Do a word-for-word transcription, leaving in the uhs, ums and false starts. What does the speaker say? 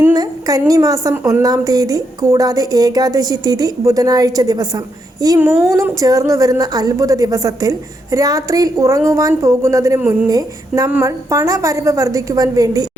ഇന്ന് കന്നിമാസം ഒന്നാം തീയതി, കൂടാതെ ഏകാദശി തിഥി ബുധനാഴ്ച ദിവസം. ഈ മൂന്നും ചേർന്ന് വരുന്ന അത്ഭുത ദിവസത്തിൽ രാത്രിയിൽ ഉറങ്ങുവാൻ പോകുന്നതിന് മുന്നേ നമ്മൾ പണവരവ് വർദ്ധിക്കുവാൻ വേണ്ടി.